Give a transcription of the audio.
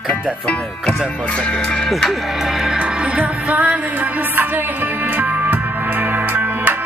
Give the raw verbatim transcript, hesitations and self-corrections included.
Cut that for a minute. Cut that for a second. I think I finally understand.